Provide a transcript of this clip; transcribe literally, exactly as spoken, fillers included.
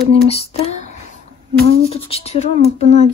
Места. Но они тут вчетвером, мог бы на.